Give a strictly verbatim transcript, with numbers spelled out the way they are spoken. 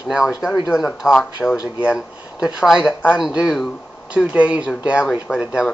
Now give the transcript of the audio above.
Now he's got to be doing the talk shows again to try to undo two days of damage by the Democrats.